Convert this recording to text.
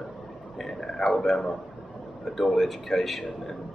And Alabama adult education. And